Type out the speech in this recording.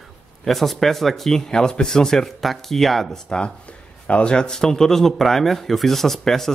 Essas peças aqui, elas precisam ser taqueadas, tá? Elas já estão todas no primer. Eu fiz essas peças.